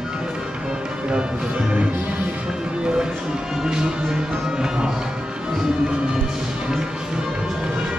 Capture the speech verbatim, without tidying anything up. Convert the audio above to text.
Biraz burada.